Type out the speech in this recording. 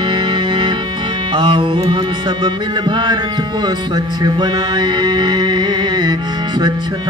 आओ हम सब मिल भारत को स्वच्छ बनाएं, स्वच्छता।